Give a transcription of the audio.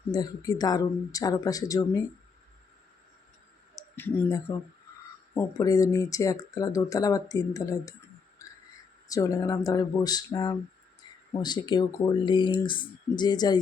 দেখো কি দারুণ, চারপাশে জমি। দেখো ওপরে নিচে একতলা, দোতলা বা তিনতলা। চলে গেলাম, তারপরে বসলাম, বসে কেউ কোল্ড ড্রিঙ্কস, যে যা।